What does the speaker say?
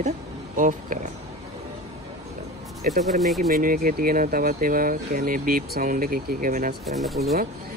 Of කරා. එතකොට මේකේ මෙනු එකේ තියෙන තවත් ඒවා කියන්නේ බීප් සවුන්ඩ් එක එක එක වෙනස් කරන්න පුළුවන්.